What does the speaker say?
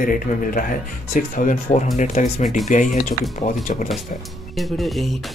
Rate में मिल रहा है। 6400 तक इसमें DPI है, जो कि बहुत ही ज़बरदस्त है। ये वीडियो यहीं।